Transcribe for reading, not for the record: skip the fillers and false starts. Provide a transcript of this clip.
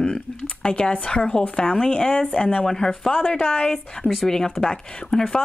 I guess her whole family is. And then when her father dies, I'm just reading off the back. When her father